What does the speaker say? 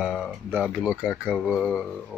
Da bilo kakav.